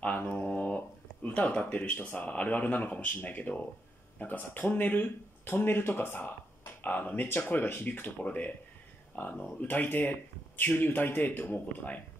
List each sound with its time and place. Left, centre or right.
0.0 s speech: centre